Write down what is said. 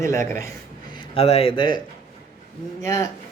ഇല്ലാക്കരെ. അതായത് ഞാൻ